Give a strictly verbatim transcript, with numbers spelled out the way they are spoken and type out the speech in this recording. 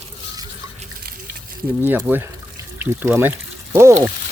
เงียบๆเว้ย มีตัวไหมโอ้